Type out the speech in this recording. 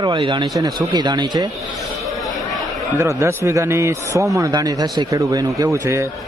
વાળી ધાણી છે અને સૂકી ધાણી છે. મિત્રો, 10 વીઘાની 100 મણ ધાણી થશે, ખેડૂભાઈનું કેવું છે.